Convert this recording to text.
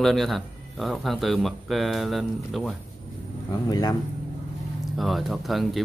Lên nha Thành. Đó, thoát thân từ mặt lên, đúng rồi. Khoảng 15. Rồi thoát thân chỉ.